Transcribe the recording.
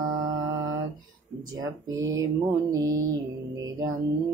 जपे मुनि निरंतर।